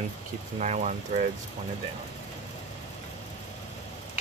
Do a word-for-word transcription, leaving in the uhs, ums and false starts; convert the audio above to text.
Keep the nylon threads pointed down.